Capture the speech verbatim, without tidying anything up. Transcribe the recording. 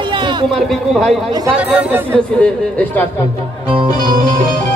शिव कुमार बिकू भाई कार्यक्रम के सीधे सीधे स्टार्ट कर।